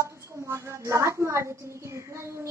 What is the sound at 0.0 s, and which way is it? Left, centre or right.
A woman's voice, right.